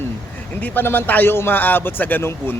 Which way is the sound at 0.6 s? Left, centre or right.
Left.